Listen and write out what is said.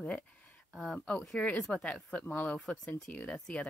It. Oh, here is what that Flip Malo flips into. That's the other.